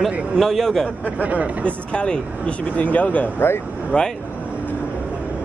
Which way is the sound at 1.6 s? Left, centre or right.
Left.